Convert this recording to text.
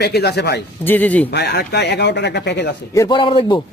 Package আছে ভাই। জি জি জি। ভাই, আরেকটা 11টার একটা প্যাকেজ আছে। এরপর আমরা দেখবো।